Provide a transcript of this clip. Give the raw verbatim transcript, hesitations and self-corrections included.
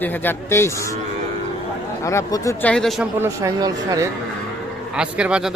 দুই হাজার তেইশ। আমরা প্রচুর চাহিদা সম্পন্ন শাহিওয়াল সারের আজকের বাজার।